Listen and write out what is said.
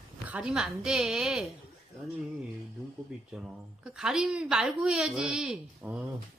가리면 안 돼. 아니, 눈곱이 있잖아. 그 가림 말고 해야지. 어.